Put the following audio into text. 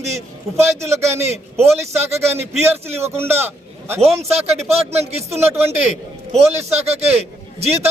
ఉపాధ్యాయులకు కానీ పోలీస్ శాఖ కానీ పిఆర్సీలు ఇవ్వకుండా హోంశాఖ డిపార్ట్మెంట్కి ఇస్తున్నటువంటి పోలీస్ శాఖకి జీతాలు.